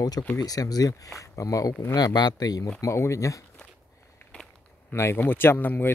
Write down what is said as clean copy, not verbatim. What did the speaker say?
Cho quý vị xem riêng. Và mẫu cũng là 3 tỷ một mẫu quý vị nhé. Này có 150.